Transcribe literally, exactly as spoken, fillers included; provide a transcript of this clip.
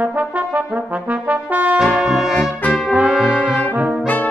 (no speech)